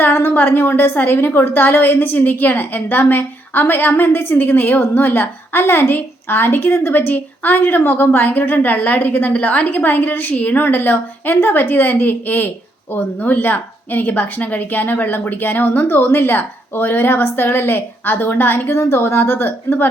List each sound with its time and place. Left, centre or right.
0.0 s a woman's voice: left
18.7 s a woman's voice: left